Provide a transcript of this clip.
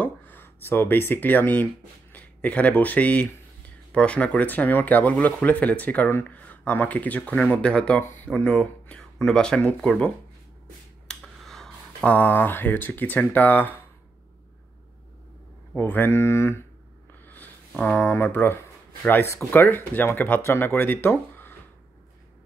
So basically আমি এখানে বসেই পড়াশোনা করেছি। আমি আমার ক্যাবলগুলো খুলে ফেলেছি, কারণ আমাকে কিছুক্ষণের মধ্যে হয়তো অন্য অন্য বাসায় মুভ করব। এই হচ্ছে কিচেনটা, ওভেন, আমার রাইস কুকার যে আমাকে ভাত রান্না করে দিত।